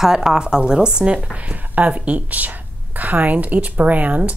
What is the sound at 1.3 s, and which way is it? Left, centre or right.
Speech, right.